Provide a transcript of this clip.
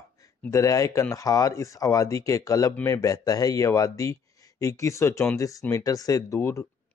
दरियाए कन्हार इस आबादी के कलब में बहता है। ये आबादी 2134 मीटर से दूर।